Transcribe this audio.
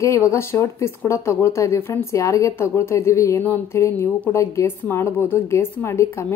ಇವಾಗ shirt piece ಕೂಡ ತಗೊಳ್ತಾ ಇದೀವಿ ಫ್ರೆಂಡ್ಸ್. ಯಾರಿಗೆ ತಗೊಳ್ತಾ ಇದೀವಿ ಏನು ಅಂತೇಳಿ ನೀವು ಕೂಡ ಗೆಸ್ ಮಾಡ್ಬೋದು. ಗೆಸ್ ಮಾಡಿ ಕಮೆಂಟ್.